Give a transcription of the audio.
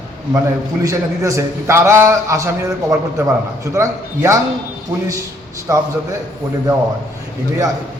মানে পুলিশ এনে দিতেছে, তারা আসামিরা কভার করতে পারে না। সুতরাং young police staff যাতে কোর্টে দেওয়া হয়, এটাই।